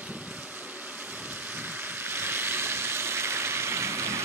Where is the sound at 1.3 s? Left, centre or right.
Right.